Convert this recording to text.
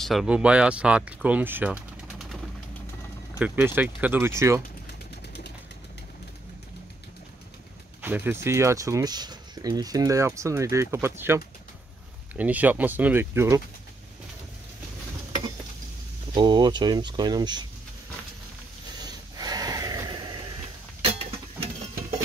Bu bayağı saatlik olmuş ya. 45 dakikadır uçuyor. Nefesi iyi açılmış. Şu inişini de yapsın, videoyu kapatacağım. İniş yapmasını bekliyorum. Oo, çayımız kaynamış.